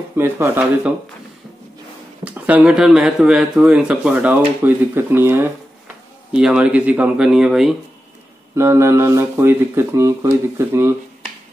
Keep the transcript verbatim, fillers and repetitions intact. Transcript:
मैं इसको हटा देता हूँ। संगठन, महत्व, महत्व, इन सबको हटाओ, कोई दिक्कत नहीं है, ये हमारे किसी काम का नहीं है भाई। ना ना ना ना, कोई दिक्कत नहीं, कोई दिक्कत नहीं।